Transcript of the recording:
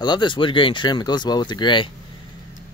I love this wood grain trim. It goes well with the gray.